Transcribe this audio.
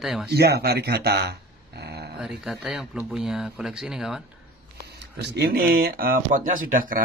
Ya Mas? Iya, variegata. Nah. Variegata yang belum punya koleksi ini kawan. Terus ini potnya sudah